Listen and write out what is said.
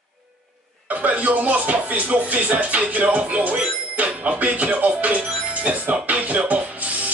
Belly your mask my face, no face, I ain't taking it off, no way. I'm baking it off, babe. Next, I'm baking it off.